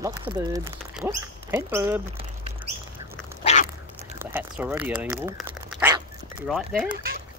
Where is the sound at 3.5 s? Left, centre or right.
Left.